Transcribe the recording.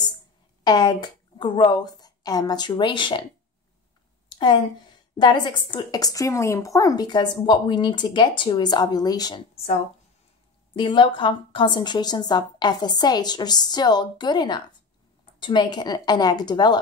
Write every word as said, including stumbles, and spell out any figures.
Egg growth and maturation. And that is ex- extremely important because what we need to get to is ovulation. So the low con- concentrations of F S H are still good enough to make an, an egg develop.